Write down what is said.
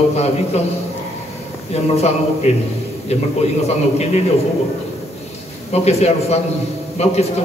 O Kavika, ia ma le fanau o Pele, ia ma le toeaina fanau tele lea o Foua. Matou te fealofani, matou te.